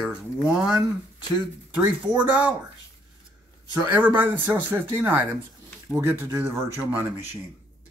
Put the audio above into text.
There's $1, $2, $3, $4. So everybody that sells 15 items will get to do the virtual money machine.